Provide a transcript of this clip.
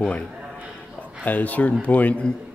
At a certain point,